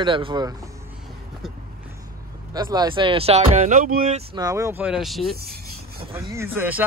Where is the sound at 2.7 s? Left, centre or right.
Centre.